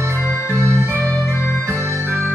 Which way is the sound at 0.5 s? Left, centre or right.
Right.